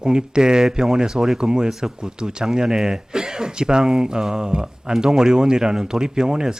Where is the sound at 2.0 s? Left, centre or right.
Centre.